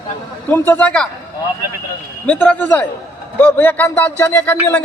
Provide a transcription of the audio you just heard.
तुमचंच आहे का? मित्राचंच आहे. बरोबर. एकांत दालच्या आणि एका निलंगा.